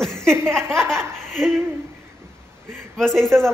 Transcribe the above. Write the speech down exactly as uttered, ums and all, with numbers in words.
Você e seus